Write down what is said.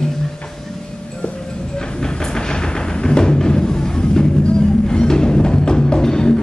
(no speech)